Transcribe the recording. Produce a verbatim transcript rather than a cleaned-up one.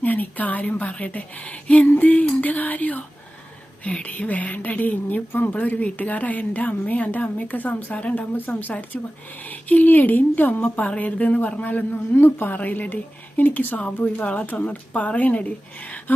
ഞാൻ ഇക്കാര്യം പറയട്ടെ. എന്ത് എന്റെ കാര്യമോ? എടി വേണ്ടടി, ഇനിയിപ്പം നമ്മളൊരു വീട്ടുകാരായ എന്റെ അമ്മയും എന്റെ അമ്മയൊക്കെ സംസാരം ഉണ്ടാകുമ്പോൾ സംസാരിച്ചു പോ. ഇല്ലടി, എന്റെ അമ്മ പറയരുതെന്ന് പറഞ്ഞാലൊന്നും ഒന്നും പറയില്ലടി. എനിക്ക് സാബു ഈ വള തന്നത് പറയണടി.